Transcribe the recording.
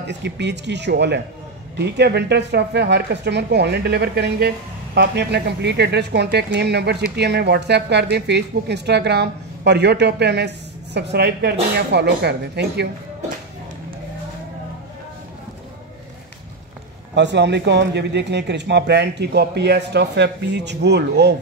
इसकी पीच की शॉल है, ठीक है। विंटर स्टफ है, हर कस्टमर को ऑनलाइन डिलीवर करेंगे। आपने अपना complete address, contact name, number, city हमें व्हाट्सएप कर दें। फेसबुक, इंस्टाग्राम और यूट्यूब पे हमें सब्सक्राइब कर दें या फॉलो कर दें। Thank you. अस्सलाम वालेकुम। ये भी देख लें, करिश्मा ब्रांड की कॉपी है, स्टफ है पीच वूल। ओ।